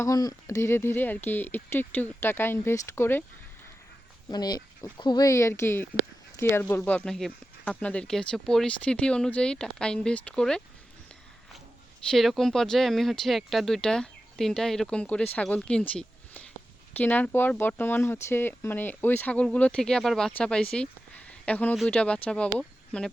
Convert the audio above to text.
তখন ধীরে ধীরে আর কি একটু একটু টাকা ইনভেস্ট করে, মানে খুবই আর কি, কি আর বলবো আপনাদেরকে, হচ্ছে পরিস্থিতি অনুযায়ী টাকা ইনভেস্ট করে সেরকম পর্যায়ে আমি হচ্ছে একটা দুইটা তিনটা এরকম করে ছাগল কিনছি। কেনার পর বর্তমান হচ্ছে মানে ওই ছাগলগুলো থেকে আবার বাচ্চা পাইছি, এখনও দুইটা বাচ্চা পাবো, মানে।